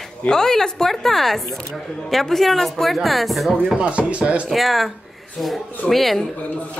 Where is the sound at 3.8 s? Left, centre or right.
Right.